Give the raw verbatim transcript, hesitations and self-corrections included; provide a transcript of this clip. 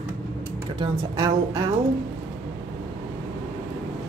Go down to L L.